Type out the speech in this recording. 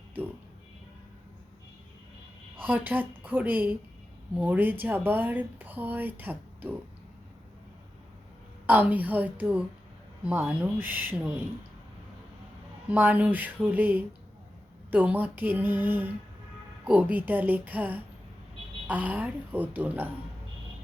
হঠাৎ করে মরে যাবার ভয় থাকতো। আমি হয়তো মানুষ নই, মানুষ হলে তোমাকে নিয়ে কবিতা লেখা আর হতো না।